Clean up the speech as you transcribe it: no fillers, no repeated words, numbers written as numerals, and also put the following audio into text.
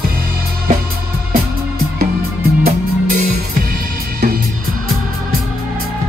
(no speech)